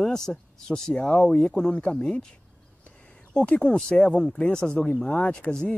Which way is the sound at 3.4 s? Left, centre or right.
Centre.